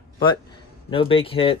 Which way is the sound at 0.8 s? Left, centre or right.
Centre.